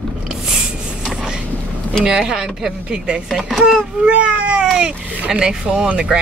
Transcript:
You know how in Peppa Pig they say, hooray! And they fall on the ground.